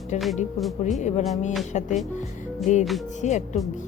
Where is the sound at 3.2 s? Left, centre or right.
Left.